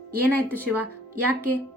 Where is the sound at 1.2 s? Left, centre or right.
Right.